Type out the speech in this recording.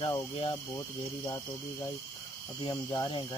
हो गया, बहुत गहरी रात हो गई गाइस। अभी हम जा रहे हैं घर।